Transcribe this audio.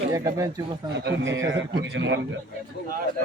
एका बेंच बसणार. आदरणीय गुरुजन वर्ग.